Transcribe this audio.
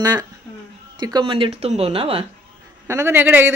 ತಿಕ್ಕೊಂಬಂದಿಟ್ಟು ತುಂಬವು ನಾವ. ನನಗೂ ನೆಗಡಿ ಆಗಿದೆ.